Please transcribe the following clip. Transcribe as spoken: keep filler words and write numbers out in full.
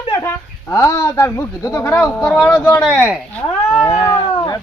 બેઠા. હા, તાર હું કીધું તો ખરા, ઉપર વાળો જોડે. હા.